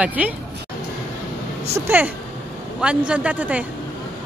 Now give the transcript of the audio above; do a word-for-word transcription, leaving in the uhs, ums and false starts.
습해. 완전 따뜻해.